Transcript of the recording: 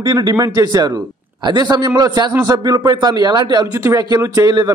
Demand చేశారు. అదే సమయంలో శాసనసభ్యులపై తాను ఎలాంటి అనుచిత వ్యాఖ్యలు చేయలేదన్నారు.